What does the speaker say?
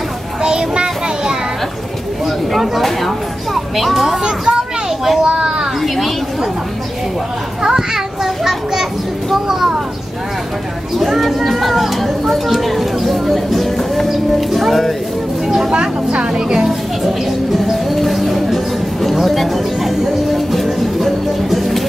你要咩味啊？ Mango。雪糕嚟嘅喎。 Kiwi two。好硬嘅嘅雪糕喎。爸爸綠茶嚟嘅。